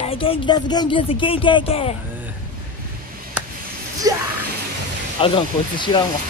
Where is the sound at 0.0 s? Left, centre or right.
Centre.